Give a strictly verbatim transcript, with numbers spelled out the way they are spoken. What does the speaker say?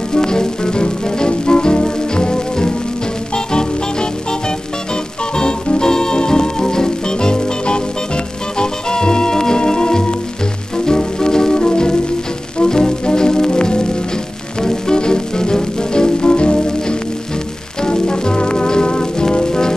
(no speech)